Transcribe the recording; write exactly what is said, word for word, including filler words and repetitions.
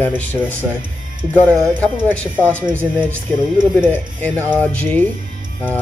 Damage to us. So we've got a couple of extra fast moves in there just to get a little bit of N R G.